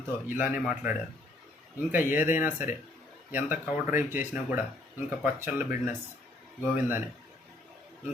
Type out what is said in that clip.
ఇలానే మాట్లాడారు. ఇంకా ఏదైనా సరే ఎంత కవర్ డ్రైవ్ చేసినా కూడా ఇంకా పచ్చళ్ళ బిజినెస్ గోవిందానే.